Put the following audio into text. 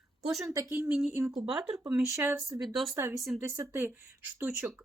Кожен такий міні-інкубатор поміщає в собі до 180 штучок.